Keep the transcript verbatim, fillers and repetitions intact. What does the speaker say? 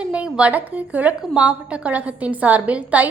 சென்னை வடக்கு கிழக்கு மாவட்ட கழகத்தின் சார்பில் தை.